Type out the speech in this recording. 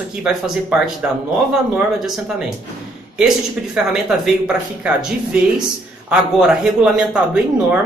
Aqui vai fazer parte da nova norma de assentamento. Esse tipo de ferramenta veio para ficar de vez, agora regulamentado em norma.